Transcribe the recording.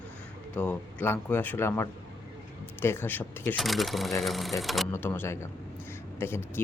তো লাংকাউই আসলে আমার দেখার সব থেকে সুন্দরতম জায়গার মধ্যে একটা অন্যতম জায়গা। দেখেন কি।